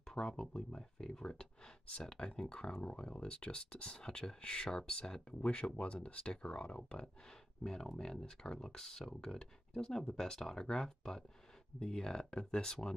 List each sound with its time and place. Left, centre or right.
0.1 s speech: centre